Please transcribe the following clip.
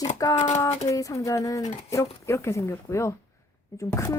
직각의 상자는 이렇게 생겼고요. 좀 큰.